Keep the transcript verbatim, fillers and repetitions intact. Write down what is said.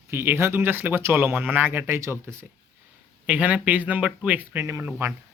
কি এখানে তুমি জাস্ট লিখবা চলমান, মানে আগেরটাই চলতেছে। এখানে page number two, experiment one.